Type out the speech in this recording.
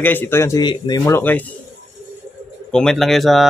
Guys, ito yun si Noy Mulo, guys. Comment lang kayo sa